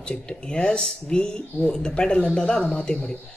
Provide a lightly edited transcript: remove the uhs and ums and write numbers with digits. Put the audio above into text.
Object SVO இந்த பேட்டர்னில் இருந்தால் தான் அதை மாற்ற முடியும்.